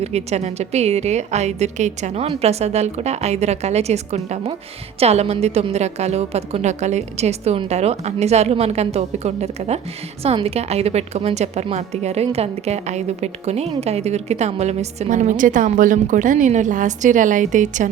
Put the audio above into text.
ఇచ్చానని చెప్పి ఈ ఐదుగురికే ఇచ్చాను. అండ్ ప్రసాదాలు కూడా 5 రకాలే చేసుకుంటాము. చాలామంది 9 రకాలు, 11 రకాలు చేస్తూ ఉంటారు. అన్నిసార్లు మనకు అంత ఓపిక ఉండదు కదా. సో అందుకే 5 పెట్టుకోమని చెప్పారు మా అత్తయ్యగారు. ఇంకా అందుకే 5 పెట్టుకుని ఇంకా ఐదుగురికి తాంబూలం ఇస్తున్నాను. మనం ఇచ్చే తాంబూలం కూడా నేను లాస్ట్ ఇయర్ ఎలా అయితే ఇచ్చానో.